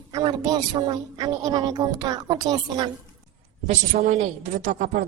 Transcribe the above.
আমার বিয়ের সময় আমি এভাবে ঘুমটা উঠিয়েছিলাম। বেশি সময় নেই, দ্রুত কাপড়।